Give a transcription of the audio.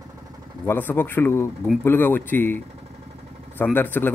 వలస పక్షులు గుంపులుగా వచ్చి సందర్శకులకు.